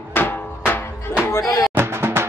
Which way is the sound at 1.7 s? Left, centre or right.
Right.